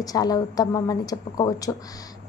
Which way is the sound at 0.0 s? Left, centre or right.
Centre.